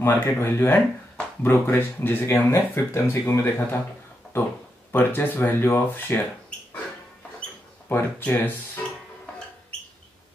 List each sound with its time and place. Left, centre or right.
0.0 s speech: left
4.9 s speech: left
8.2 s speech: left